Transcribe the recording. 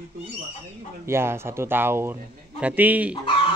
Ya, 1 tahun. Berarti.